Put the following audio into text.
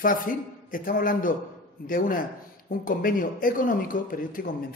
Fácil, estamos hablando de un convenio económico, pero yo estoy convencido.